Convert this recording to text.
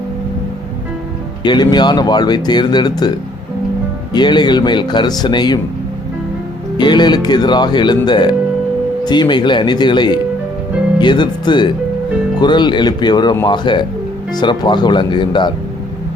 எளிமையான வாழ்வை தேர்ந்தெடுத்து ஏழைகள் மேல் கரிசனையும் ஏழைகளுக்கு எதிராக எழுந்த தீமைகளை அநீதிகளை எதிர்த்து குரல் எழுப்பியவருமாக சிறப்பாக விளங்குகின்றார்.